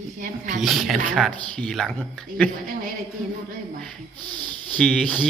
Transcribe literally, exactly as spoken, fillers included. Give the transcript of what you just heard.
แขนขาด ผีแขนขาดขี่หลัง ตีว่าจังไหนเลยเจนุชเอ้ยบาดนี้ ขี่ขี่